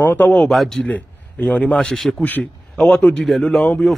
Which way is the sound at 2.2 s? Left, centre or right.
Left.